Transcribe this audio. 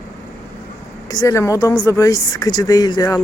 Güzel ama odamız da böyle hiç sıkıcı değildi.